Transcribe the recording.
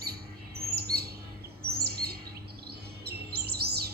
(no speech)